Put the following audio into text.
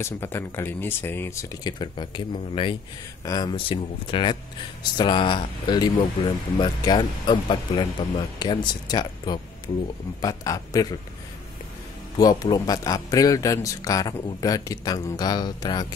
Kesempatan kali ini saya ingin sedikit berbagi mengenai mesin bubut LED setelah 5 bulan pemakaian, 4 bulan pemakaian sejak 24 April dan sekarang udah di tanggal terakhir.